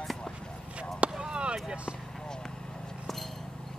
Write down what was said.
Ah, yes.